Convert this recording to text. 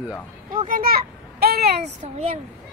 是啊。我跟他 A 人手一样。